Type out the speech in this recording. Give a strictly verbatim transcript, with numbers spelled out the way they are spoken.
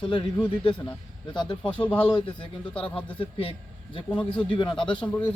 Review দিতেছে না, যে তাদের ফসল ভালো হইতেছে কিন্তু তারা ভাবতেছে ফেক, যে কোনো কিছু দিবে না, তাদের সম্পর্কে।